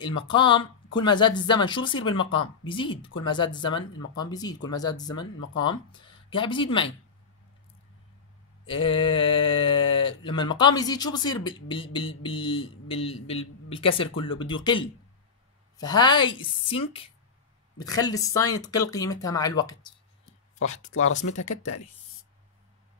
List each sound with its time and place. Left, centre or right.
0.0 s speech: centre
8.6 s speech: centre
21.2 s speech: left